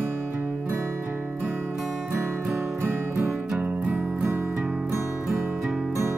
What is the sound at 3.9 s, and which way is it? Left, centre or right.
Music, right.